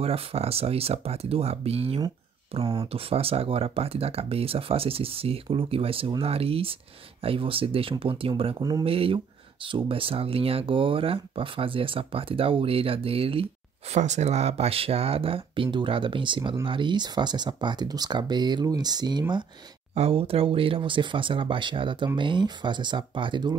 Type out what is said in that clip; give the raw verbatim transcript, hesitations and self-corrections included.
Agora faça essa parte do rabinho. Pronto, faça agora a parte da cabeça, faça esse círculo que vai ser o nariz. Aí você deixa um pontinho branco no meio, suba essa linha agora para fazer essa parte da orelha dele. Faça ela abaixada, pendurada bem em cima do nariz, faça essa parte dos cabelos em cima. A outra orelha você faça ela abaixada também, faça essa parte do